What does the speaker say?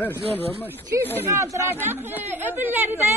Her şey olur ama Çiftçi kaldıracak, öbürleri de.